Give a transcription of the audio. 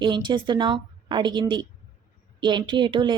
ఏం చేస్తున్నావు? అడిగింది. ఏం చేయటం.